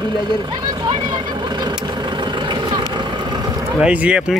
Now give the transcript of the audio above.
Guys ये अपनी।